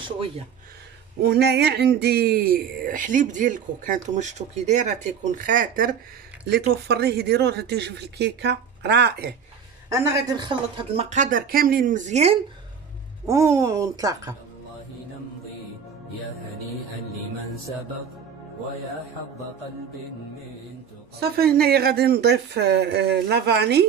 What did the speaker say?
شوية. وهنايا عندي حليب ديال الكوك، هانتوما شفتوا كي داير، راه تيكون خاطر، اللي توفر ليه يديروا راه تيجي في الكيكه رائع. أنا غادي نخلط هاد المقادير كاملين مزيان ونتلاقاو. الله نمضي يا هنيئا لمن سبق ويا حظ قلب من صافي هنايا غادي نضيف la vanille.